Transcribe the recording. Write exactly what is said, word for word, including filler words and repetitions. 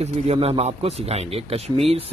इस वीडियो में हम आपको सिखाएंगे कश्मीर।